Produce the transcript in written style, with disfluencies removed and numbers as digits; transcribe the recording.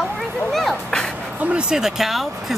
Or the milk? I'm going to say the cow, because